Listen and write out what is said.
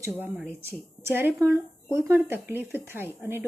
જોવા મળે છે. જ્યારે પણ કોઈ પણ તકલીફ થાય અને.